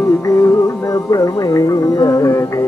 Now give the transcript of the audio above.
విన్నపమయ్యా.